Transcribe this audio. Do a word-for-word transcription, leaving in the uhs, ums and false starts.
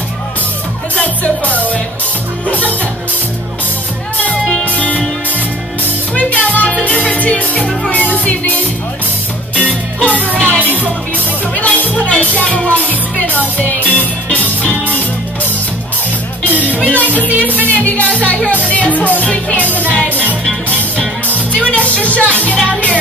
Because that's so far away. We've got lots of different tunes coming for you this evening. Whole variety full of music, but we like to put our Jabberwocky spin on things. We'd like to see as many of you guys out here on the dance floor as we can tonight. Do an extra shot and get out here.